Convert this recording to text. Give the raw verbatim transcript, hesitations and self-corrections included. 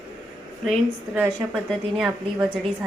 Friends, तर अशा पद्धतीने आपली वजडी झाली.